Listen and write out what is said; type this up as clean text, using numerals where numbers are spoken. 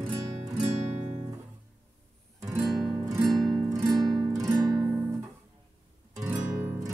(no speech)